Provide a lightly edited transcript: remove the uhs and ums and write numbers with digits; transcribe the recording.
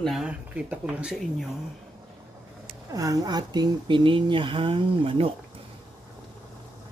Na, pakita ko lang sa inyo ang ating pininyahang manok.